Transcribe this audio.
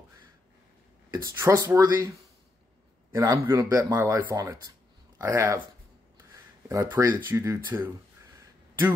It's trustworthy, and I'm going to bet my life on it. I have, and I pray that you do too. Do